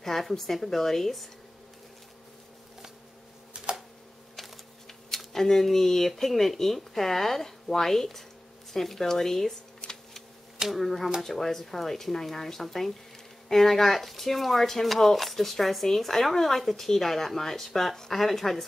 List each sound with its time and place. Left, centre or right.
0.0 s speech: centre
3.6 s a sound: right
4.4 s speech: centre
10.6 s speech: centre